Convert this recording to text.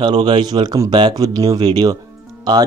Hello guys, welcome back with new video. आज।